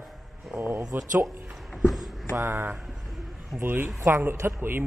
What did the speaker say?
vượt trội và với khoang nội thất của.